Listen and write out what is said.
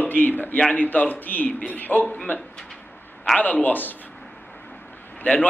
ترتيبا، يعني ترتيب الحكم على الوصف، لأنه.